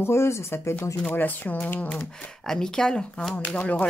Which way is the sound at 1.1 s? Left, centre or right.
Left.